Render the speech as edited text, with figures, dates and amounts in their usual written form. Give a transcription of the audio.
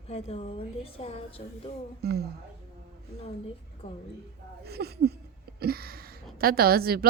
Pais thaum vas thib 7 tsaus ntuj no vas thib 10. Tab tom txwm.